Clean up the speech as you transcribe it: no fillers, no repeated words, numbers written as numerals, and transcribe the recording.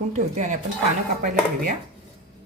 ठेवते आणि आपण पानं कापायला घेऊया.